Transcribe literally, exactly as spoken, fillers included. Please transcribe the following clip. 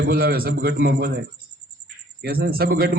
બોલાવે, સબગટમાં બોલાય કે છે, સબગટમાં.